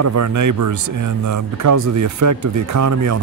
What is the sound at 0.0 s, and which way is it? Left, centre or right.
Speech, right.